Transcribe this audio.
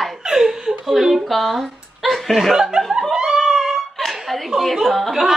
Cholupka. I did Geta.